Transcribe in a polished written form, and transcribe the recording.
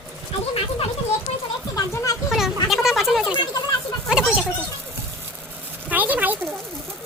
আজকে মা কিন্তু অনেকটা লেট করে চলে এসেছে, যার জন্য আর কি। খোলো, দেখো তোমার পছন্দ হয়েছে নাকি? ওই তো খুলছে, খুলছে। ভাই কি ভাই খুলো।